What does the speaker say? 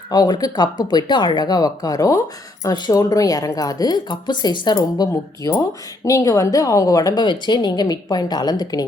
அவங்களுக்கு கப்பு போயிட்டு அழகாக உக்காரும், ஷோல்டரும் இறங்காது. கப்பு சைஸ் தான் ரொம்ப முக்கியம். நீங்கள் வந்து அவங்க உடம்ப வச்சே நீங்கள் மிட் பாயிண்ட் அளந்துக்கினீங்க.